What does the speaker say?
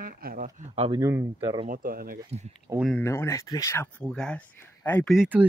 Ha venido un terremoto, una estrella fugaz. Ay, pedí tu.